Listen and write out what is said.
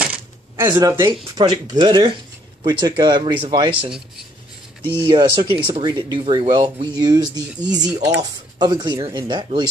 As an update, Project Butter, we took everybody's advice, and the Soaking Simple Green didn't do very well. We used the Easy Off oven cleaner, and that really